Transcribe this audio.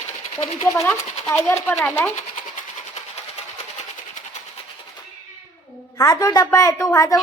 तर इथे बघा, टायगर पण आलाय. हा जो डब्बा आहे तो वाजव.